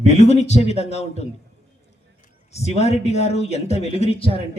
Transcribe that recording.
వెలుగునిచ్చే విధంగా ఉంటుంది. శివారెడ్డి గారు ఎంత వెలుగునిచ్చారంటే.